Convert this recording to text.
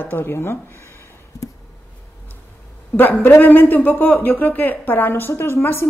¿No? Brevemente un poco, yo creo que para nosotros más